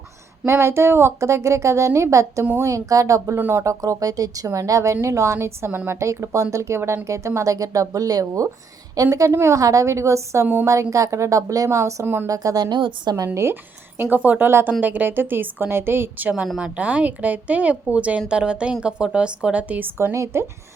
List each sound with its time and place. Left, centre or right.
0.4 s a woman's voice: right
5.6 s a woman's voice: right
6.0 s speech: right
10.4 s a woman's voice: right
10.7 s speech: right
12.0 s a woman's voice: right
12.3 s speech: right
13.2 s a woman's voice: right
14.2 s a woman's voice: right
20.0 s a woman's voice: right